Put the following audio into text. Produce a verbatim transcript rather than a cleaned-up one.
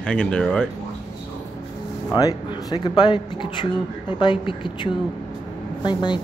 Hang in there, all right? All right, say goodbye, Pikachu. Bye-bye, Pikachu. Bye-bye.